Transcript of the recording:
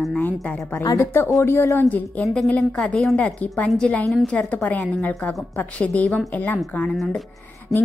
നയൻതാര പറയുന്നു. അടുത്ത ഓഡിയോ ലോഞ്ചിൽ എന്തെങ്കിലും കഥയുണ്ടാക്കി പഞ്ച് ലൈനും ചേർത്ത് പറയാൻ നിങ്ങൾക്കാകും. പക്ഷേ ദൈവം എല്ലാം കാണുന്നുണ്ട്.